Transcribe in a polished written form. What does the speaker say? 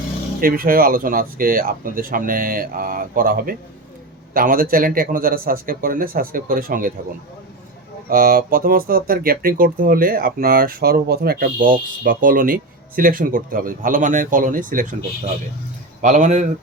সে বিষয়েও আলোচনা আজকে আপনাদের সামনে করা হবে। তা আমাদের চ্যানেলটি এখনও যারা সাবস্ক্রাইব করেন, সাবস্ক্রাইব করে সঙ্গে থাকুন। প্রথম অবস্থায় আপনার গ্যাপটিং করতে হলে আপনার সর্বপ্রথম একটা বক্স বা কলোনি সিলেকশন করতে হবে, ভালো মানের কলোনি সিলেকশন করতে হবে। ভালো মানের।